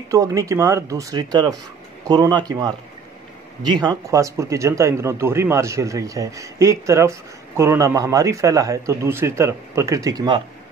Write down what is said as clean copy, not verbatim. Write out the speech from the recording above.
तो अग्नि की मार, दूसरी तरफ कोरोना की मार। जी हां, ख्वासपुर की जनता इन दिनों दोहरी मार झेल रही है। एक तरफ कोरोना महामारी फैला है तो दूसरी तरफ प्रकृति की मार।